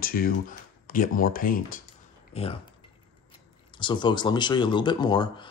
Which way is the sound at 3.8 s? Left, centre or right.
Centre.